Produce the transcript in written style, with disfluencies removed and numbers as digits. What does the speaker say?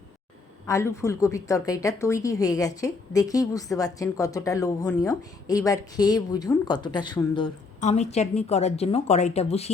আলু ফুলকপির তরকারিটা তৈরি হয়ে গেছে, দেখেই বুঝতে পারছেন কতটা লোভনীয়। এইবার খেয়ে বুঝুন কতটা সুন্দর। আমের চাটনি করার জন্য কড়াইটা বসিয়ে।